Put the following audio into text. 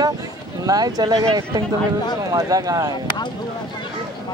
नहीं चलेगा एक्टिंग तो फिर उसमें मजा कहाँ आएगा।